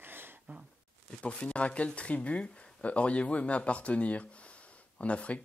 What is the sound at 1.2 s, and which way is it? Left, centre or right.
Speech, left.